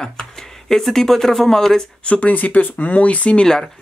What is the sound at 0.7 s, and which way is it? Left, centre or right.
Speech, centre.